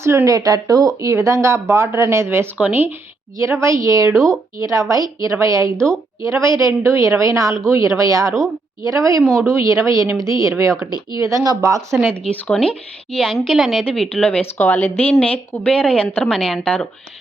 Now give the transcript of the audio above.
ఉండేటట్టు ఈ విధంగా బార్డర్ అనేది వేసుకొని 27, 20, 25, 22, 24, 26, 23, 28, 21 ఈ విధంగా బాక్స్ అనేది గీసుకొని ఈ అంకెలు అనేది వీటిలో వేసుకోవాలి. దీన్నే కుబేర యంత్రం అని అంటారు.